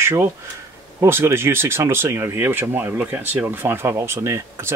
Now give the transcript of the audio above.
Sure. We've also got this U600 sitting over here, which I might have a look at and see if I can find 5 volts on there, because